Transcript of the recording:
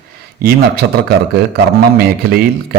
ഈ നക്ഷത്രക്കാർക്ക് കർമ്മ മേഖലയിൽ